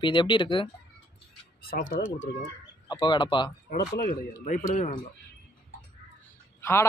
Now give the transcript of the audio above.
இப்போ இது எப்படி இருக்குது? சாஃப்டாக தான் கொடுத்துருக்கோம். அப்போ வெடப்பா? வெடப்பெல்லாம் கிடையாது, பயப்படவே வேண்டாம். ஹார்டாக.